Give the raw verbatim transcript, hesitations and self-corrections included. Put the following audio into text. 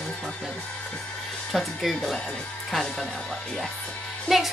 Marshmallow. I tried to Google it and it kind of got it. I was like, yes. Next.